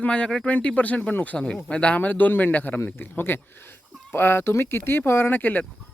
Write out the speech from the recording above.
माझ्याकडे 20% पण नुकसान होईल, म्हणजे 10मध्ये दोन भेंड्या खराब निघतील. ओके, तुम्ही कितीही फवारण्या केल्यात.